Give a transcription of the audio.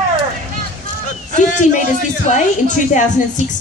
50 metres this way in 2016.